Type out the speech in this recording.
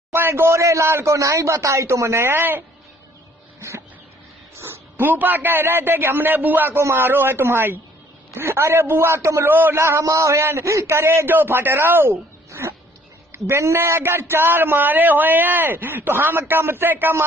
गोरे लाल को नहीं बताई तुमने। फूफा कह रहे थे कि हमने बुआ को मारो है तुम्हारी। अरे बुआ तुम रो ना, हम करे जो फट रहो। बिन्ने अगर चार मारे हुए हैं तो हम कम से कम।